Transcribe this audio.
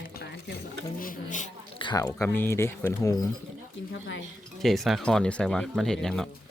ข้าวก็มีเด้เพิ่นหุง กินเข้าไป เจซาคอนอยู่ไสวะ มันเฮ็ดหยังเนาะ